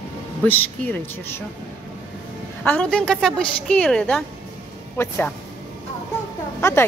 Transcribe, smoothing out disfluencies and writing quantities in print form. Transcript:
Без шкіри чи що? А грудинка ця без шкіри, да? Оця. А дай.